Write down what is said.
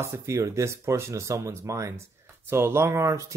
Or this portion of someone's minds. So long arms.